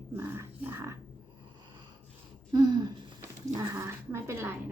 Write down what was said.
มานะคะ นะคะ ไม่เป็นไร